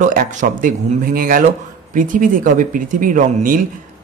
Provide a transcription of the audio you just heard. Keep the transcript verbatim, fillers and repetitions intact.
এক শব্দে ঘুম ভেঙে গেল। পৃথিবী থেকে হবে পৃথিবীর রং নীল।